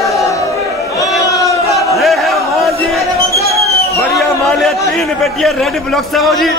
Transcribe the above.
ये है माल जी, बढ़िया माल है, 3 पेटियां रेड ब्लॉक से हो जी।